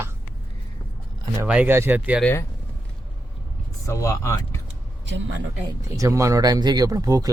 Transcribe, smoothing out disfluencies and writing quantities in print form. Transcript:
અને વાગ્યા છે અત્યારે 8:15. જમવાનો ટાઈમ થઈ. જમવાનો ટાઈમ થઈ ગયો, પણ ભૂખ.